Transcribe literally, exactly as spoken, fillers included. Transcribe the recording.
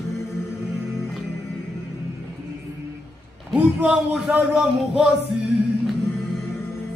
Utlwang o hlajwa mokgosi.